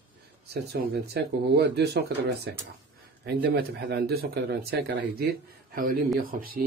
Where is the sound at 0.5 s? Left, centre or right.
Right.